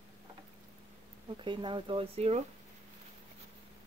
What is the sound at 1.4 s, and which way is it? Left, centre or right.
Speech, centre.